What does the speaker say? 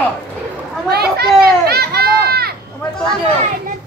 Ama Toke. Ama Toke.